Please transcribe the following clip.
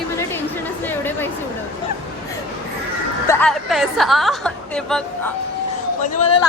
मला टेन्शन असलं एवढे पैसे उडवते. पैसा ते बघ, म्हणजे मला.